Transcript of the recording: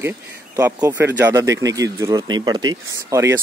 तो आपको फिर ज़्यादा देखने की ज़रूरत नहीं पड़ती। और ये।